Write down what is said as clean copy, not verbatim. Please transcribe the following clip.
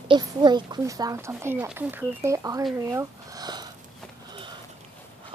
If, like, we found something that can prove they are real.